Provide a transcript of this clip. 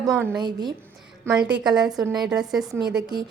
బాగున్నాయి ఇవి. Multi colours ఉన్నాయి డ్రెస్సెస్ మీదకి.